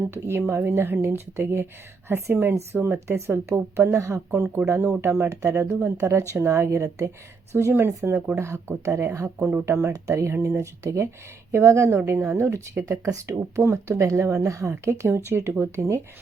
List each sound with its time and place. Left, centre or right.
0.1 s a woman's voice: right